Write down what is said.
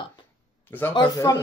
Is that what that is?